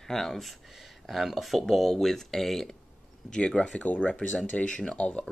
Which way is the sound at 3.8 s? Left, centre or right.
Left.